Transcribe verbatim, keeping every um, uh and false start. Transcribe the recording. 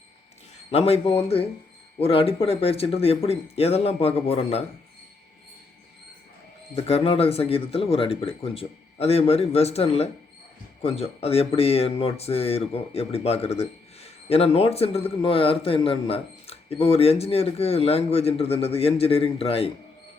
நம்ம இப்போ வந்து ஒரு அடிப்படை பயிற்சின்றது எப்படி எதெல்லாம் பார்க்க போகிறோன்னா, இந்த கர்நாடக சங்கீதத்தில் ஒரு அடிப்படை கொஞ்சம், அதே மாதிரி வெஸ்டர்னில் கொஞ்சம், அது எப்படி நோட்ஸு இருக்கும், எப்படி பார்க்குறது. ஏன்னா நோட்ஸுன்றதுக்கு நோ அர்த்தம் என்னென்னா, இப்போ ஒரு என்ஜினியருக்கு லாங்குவேஜ்ன்றது என்னது? Engineering drawing.